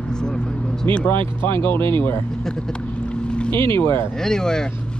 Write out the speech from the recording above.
That's a lot of fine gold. Me and Brian can find gold anywhere. Anywhere. Anywhere.